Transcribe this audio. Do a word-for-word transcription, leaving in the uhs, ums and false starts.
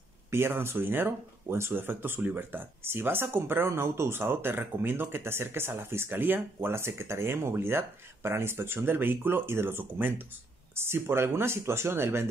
Pierdan su dinero o en su defecto su libertad. Si vas a comprar un auto usado, te recomiendo que te acerques a la Fiscalía o a la Secretaría de Movilidad para la inspección del vehículo y de los documentos. Si por alguna situación el vendedor